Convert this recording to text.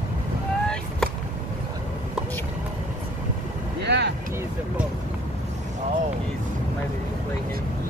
Yeah, he's a coach. Oh. He's maybe you play him.